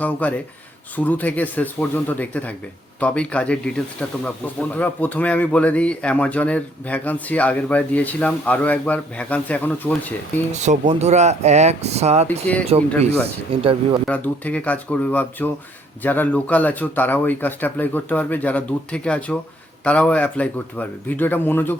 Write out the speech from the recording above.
সহকারে শুরু থেকে শেষ পর্যন্ত দেখতে থাকবে, তবেই কাজের ডিটেলসটা তোমরা বুঝতে। বন্ধুরা, প্রথমে আমি বলে দিই, অ্যামাজনের ভ্যাকান্সি আগের বারে দিয়েছিলাম, আরও একবার ভ্যাকান্সি এখনও চলছে। সো বন্ধুরা, 1/7/24 ইন্টারভিউ আছে। ইন্টারভিউ। যারা দূর থেকে কাজ করবে ভাবছো, যারা লোকাল আছো তারাও এই কাজটা অ্যাপ্লাই করতে পারবে, যারা দূর থেকে আছো তারাও অ্যাপ্লাই করতে পারবে। ভিডিওটা মনোযোগ।